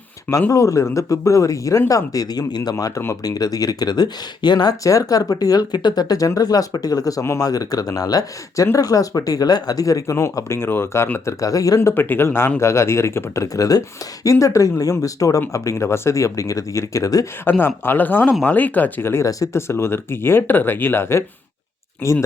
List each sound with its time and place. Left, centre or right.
0.5 s speech: left
4.8 s speech: left
11.3 s speech: left
11.9 s speech: left
17.4 s speech: left